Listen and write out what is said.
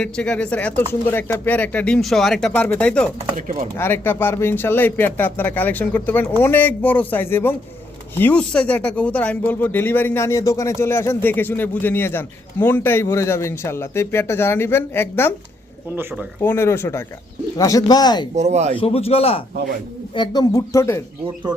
Red checker racer এত সুন্দর একটা পেয়ার, একটা ডিম সহ, আরেকটা পারবে তাই তো? আরেকটা পারবে। আরেকটা পারবে ইনশাল্লাহ। এই পেয়ারটা আপনারা কালেকশন করতে পারেন। অনেক বড় সাইজ এবং হিউজ সাইজের একটা কবুতর। আমি বলবো ডেলিভারি না নিয়ে দোকানে চলে আসেন, দেখে শুনে বুঝে নিয়ে যান, মনটাই ভরে যাবে ইনশাল্লাহ। তো এই পেয়ারটা যারা নেবেন একদম 1500 টাকা। 1500 টাকা। রাশেদ ভাই, বড় ভাই। সবুজ গলা, হ্যাঁ ভাই। একদম বুটঠোঁটের। বুট।